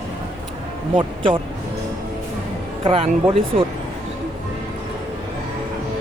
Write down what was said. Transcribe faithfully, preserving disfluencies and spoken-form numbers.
หมดจด กลั่นบริสุทธิ์